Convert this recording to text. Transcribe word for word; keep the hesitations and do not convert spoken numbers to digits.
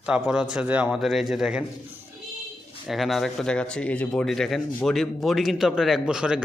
তারপর হচ্ছে যে আমাদের এই যে দেখেন, এখানে আরেকটু দেখাচ্ছি, এই যে বডি দেখেন, বডি বডি কিন্তু আপনার এক বছরের।